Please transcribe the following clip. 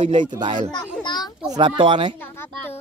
លេខដដែលស្ដាប់តន់ទេ?